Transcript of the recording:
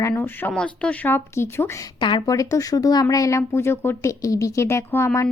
সমস্ত সব কিছু। তারপরে তো শুধু আমরা এলাম পুজো করতে। এইদিকে দেখো আমার।